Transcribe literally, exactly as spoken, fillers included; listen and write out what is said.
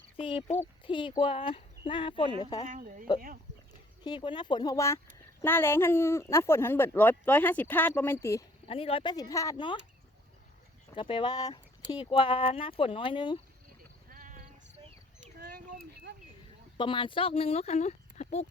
สี่ปลูกทีกว่าหน้าฝนเลยคะ ห่างเหลืออย่างเดียว ทีกว่าหน้าฝนเพราะว่าหน้าแรงหันหน้าฝนหันเบิดร้อยร้อยห้าสิบถาดประมาณตีอันนี้ร้อยแปดสิบถาดเนาะก็แปลว่าทีกว่าหน้าฝนน้อยนึง ประมาณซอกนึงเนาะค่ะเนาะปลูก